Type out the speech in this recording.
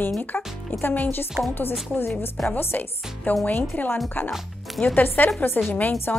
Clínica e também descontos exclusivos para vocês. Então entre lá no canal. E o terceiro procedimento são